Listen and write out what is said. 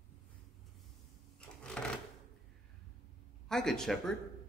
Hi, Good Shepherd.